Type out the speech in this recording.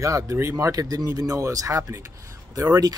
God, the market didn't even know what was happening. They already